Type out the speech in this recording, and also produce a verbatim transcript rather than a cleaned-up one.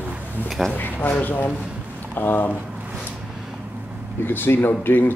Okay. Fresh tires on. Um, you can see no dings.